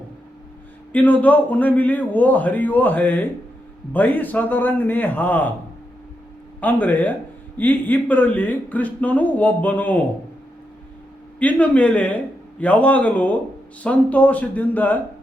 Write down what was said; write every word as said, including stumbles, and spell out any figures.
ಇನ್ನು ದೋ ಉನಮಿಲಿ ಓ ಹರಿಯೋ ಹೈ ಭೈ ಸದರಂಗ್ ನೇಹಾಲ್. ಅಂದರೆ ಈ ಇಬ್ಬರಲ್ಲಿ ಕೃಷ್ಣನು ಒಬ್ಬನು. ಇನ್ನು ಮೇಲೆ ಯಾವಾಗಲೂ ಸಂತೋಷದಿಂದ.